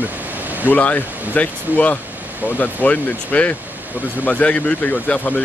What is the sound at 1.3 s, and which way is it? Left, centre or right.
Speech, left.